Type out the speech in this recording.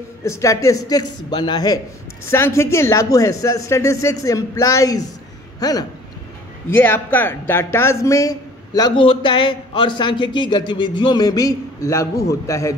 Statistics बना है। सांख्यिकी लागू है, स्टैटिस्टिक्स इम्प्लाइज, है ना, ये आपका डाटाज में लागू होता है और सांख्यिकी गतिविधियों में भी लागू होता है।